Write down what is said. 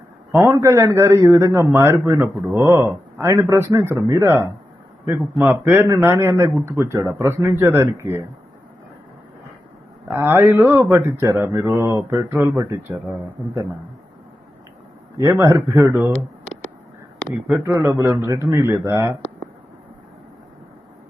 పవన్ కళ్యాణ్ గారు ఈ విధంగా మారిపోయినప్పుడు ఆయన ప్రశ్నించరు మీరా? మీకు మా పేర్ని నాని అన్నే గుర్తుకొచ్చాడా ప్రశ్నించేదానికి? ఆయిల్ పట్టించారా మీరు, పెట్రోల్ పట్టించారా, అంతేనా? ఏం మారిపోయాడు? నీకు పెట్రోల్ డబ్బులు ఏమైనా రిటర్న్ లేదా?